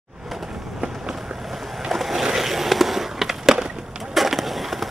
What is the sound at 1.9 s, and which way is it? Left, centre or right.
Skateboard, centre.